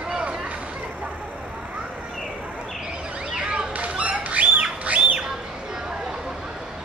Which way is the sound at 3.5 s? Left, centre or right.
Right.